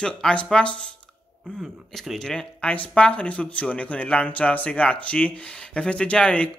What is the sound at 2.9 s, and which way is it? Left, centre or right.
Speech, left.